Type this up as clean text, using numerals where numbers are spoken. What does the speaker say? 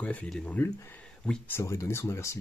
Coef et il est non nul, oui, ça aurait donné son inversibilité.